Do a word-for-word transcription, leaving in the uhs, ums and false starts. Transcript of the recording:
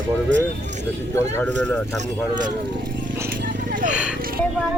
করবে, বেশি জল ঘাটবে না, ঠাকুর ভালো লাগবে।